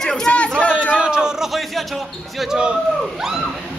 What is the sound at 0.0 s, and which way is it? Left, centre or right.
Chatter, centre.